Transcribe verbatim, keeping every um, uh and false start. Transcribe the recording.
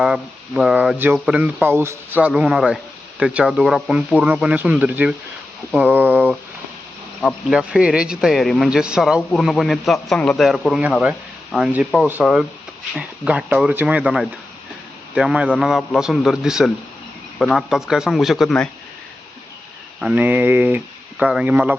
अ, जोपर्यंत पाऊस चालू होणार आहे त्याच्या अगोदर आपण पूर्णपणे सुंदरची अ, आपल्या फेऱ्याची तयारी म्हणजे सराव पूर्णपणे चा चांगला तयार करून घेणार आहे. आणि जे पावसाळ्यात घाटावरचे मैदान आहेत त्या मैदानात आपला सुंदर दिसेल, पण आत्ताच काय सांगू शकत नाही. आणि कारण की मला.